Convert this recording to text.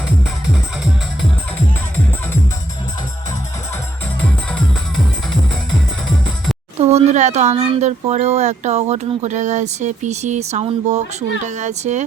তো বন্ধুরা, এত আনন্দের পরেও একটা অঘটন ঘটে গেছে। পিসি সাউন্ড বক্স উল্টে গেছে।